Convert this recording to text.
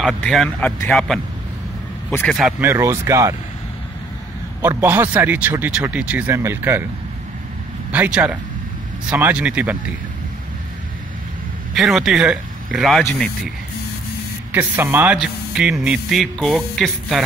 अध्ययन, अध्यापन, उसके साथ में रोजगार और बहुत सारी छोटी छोटी चीजें मिलकर भाईचारा, समाज नीति बनती है। फिर होती है राजनीति, कि समाज की नीति को किस तरह।